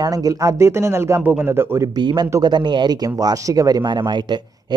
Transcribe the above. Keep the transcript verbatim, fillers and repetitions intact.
ആണെങ്കിൽ അദ്ദേഹത്തിന് നൽകാൻ പോകുന്നത് ഒരു ഭീമൻ തുക തന്നെയായിരിക്കും വാർഷിക വരുമാനമായിട്ട്.